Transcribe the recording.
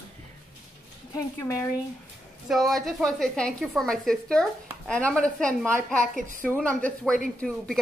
Thank you, Mary. So I just want to say thank you for my sister, and I'm going to send my package soon. I'm just waiting to, because